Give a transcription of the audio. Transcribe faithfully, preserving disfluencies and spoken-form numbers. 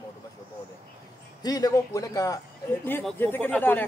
Maũndũ macio mothe hihi nĩ gũkuoneka eh, Njĩtĩkĩria.